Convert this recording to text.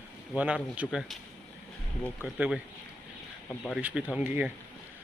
1 our हो चुका है वॉक करते हुए, अब बारिश भी थम गई है।